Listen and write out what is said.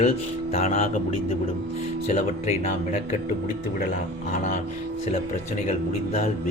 தானாக முடிந்துவிடும். சிலவற்றை நாம் மெனக்கட்டு முடித்து விடலாம். ஆனால் சில பிரச்சனைகள் முடிந்தால்.